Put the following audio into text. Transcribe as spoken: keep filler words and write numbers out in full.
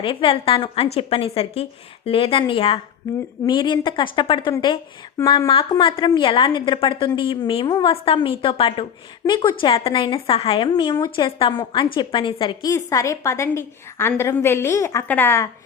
వెళ్తాను అని చెప్పనేసరికి, లేదన్నయ్య, మీరింత కష్టపడుతుంటే మా మాకు మాత్రం ఎలా నిద్రపడుతుంది, మేము వస్తాం మీతో పాటు, మీకు చేతనైన సహాయం మేము చేస్తాము అని చెప్పనేసరికి, సరే పదండి అందరం వెళ్ళి అక్కడ.